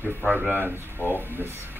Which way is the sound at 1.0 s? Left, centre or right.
Left.